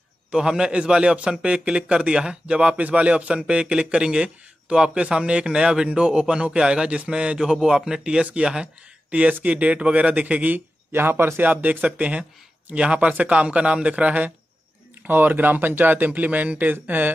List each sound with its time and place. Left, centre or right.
0.3 s speech: centre
10.9 s speech: right
11.4 s speech: right
15.0 s speech: right